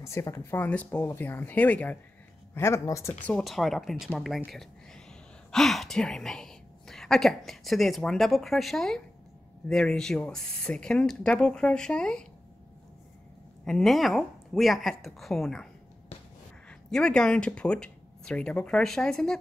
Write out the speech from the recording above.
Let's see if I can find this ball of yarn. Here we go. I haven't lost it. It's all tied up into my blanket. Ah, dearie me. Okay, so there's one double crochet. There is your second double crochet. And now we are at the corner. You are going to put 3 double crochets in that